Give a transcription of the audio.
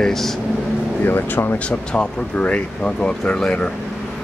The electronics up top are great. I'll go up there later.